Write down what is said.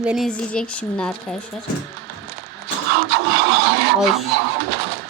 Beni izleyecek şimdi arkadaşlar. Oy.